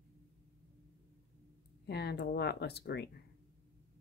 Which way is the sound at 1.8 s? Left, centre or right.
Left.